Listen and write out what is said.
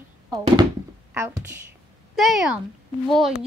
Oh. Ouch. Damn. Boy.